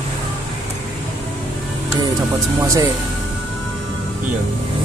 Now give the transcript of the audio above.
Oke, copot semua sih. Iya.